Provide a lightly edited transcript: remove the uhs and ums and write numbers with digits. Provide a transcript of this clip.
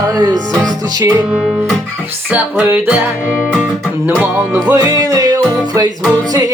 Зустрічі, і все пройде, немов новини у Фейсбуці.